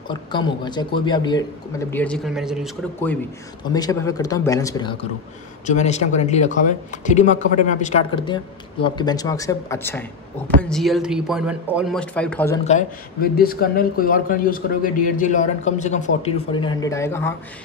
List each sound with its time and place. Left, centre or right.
0.1 s speech: centre
5.7 s a man's voice: left; by 12.5 s centre
12.6 s a man's voice: left; by 17.3 s centre